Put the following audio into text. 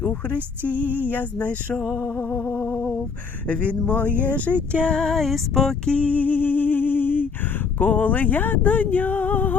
У Христі я знайшов, він моє життя і спокій, коли я до нього.